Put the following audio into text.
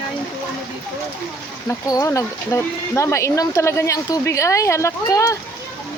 Naku, oh, mainom talaga niya ang tubig. Ay, halak ka.